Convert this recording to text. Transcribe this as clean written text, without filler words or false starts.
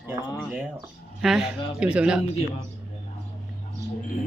แจ่วส้มอีกแล้ว ฮะ จิ้มส้มแล้ว จิ้มครับ